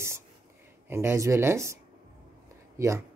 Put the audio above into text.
And as well as, yeah.